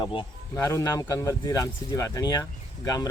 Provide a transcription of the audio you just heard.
આપો. મારું નામ કન્વરજી રામસિંહજી વાધણિયા, ગામ.